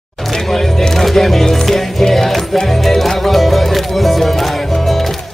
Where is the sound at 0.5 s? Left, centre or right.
Centre.